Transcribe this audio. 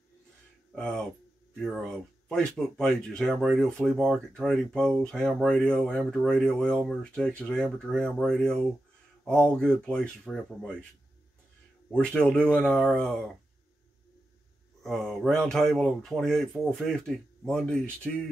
Your Facebook pages, Ham Radio Flea Market, Trading Post, Ham Radio, Amateur Radio Elmers, Texas Amateur Ham Radio, all good places for information. We're still doing our roundtable on 28-450, Mondays, Tuesdays.